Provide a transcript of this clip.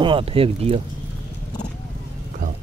फेंक दिअ। खाउ।